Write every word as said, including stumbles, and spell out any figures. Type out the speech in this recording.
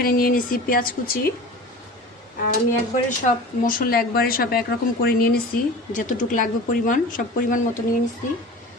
এখানে নিয়ে নিছি পেঁয়াজ কুচি। আর আমি একবারে সব মশলা একবারে সব একরকম করে নিয়ে নিছি, যতটুকু লাগবে পরিমাণ সব পরিমাণ মতো নিয়ে নিছি।